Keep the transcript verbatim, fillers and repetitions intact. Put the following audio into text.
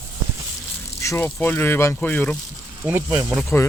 Şu folyoyu ben koyuyorum. Unutmayın, bunu koyun.